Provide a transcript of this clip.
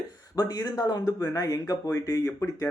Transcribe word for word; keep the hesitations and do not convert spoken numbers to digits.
But இருந்தாலும் வந்து பார்த்தீங்கன்னா எங்கே போயிட்டு எப்படி.